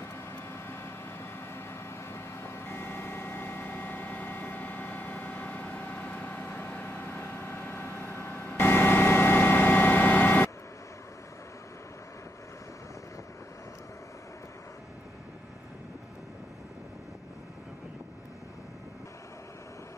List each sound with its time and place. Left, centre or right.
0.0 s vehicle: left